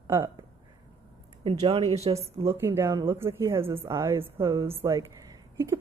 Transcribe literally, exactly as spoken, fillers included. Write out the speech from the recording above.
Up. And Johnny is just looking down. It looks like he has his eyes closed. Like, he could.